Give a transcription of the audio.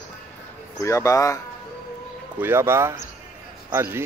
Cuiabá, Cuiabá, ali.